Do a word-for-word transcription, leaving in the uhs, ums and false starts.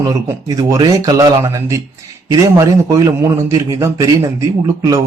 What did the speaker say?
ஒன்று இருக்கும். இது ஒரே கல்லாலான நந்தி. இதே மாதிரி இந்த கோயிலில் மூணு நந்தி இருக்கும். இதுதான் பெரிய நந்தி. உள்ளுக்குள்ள.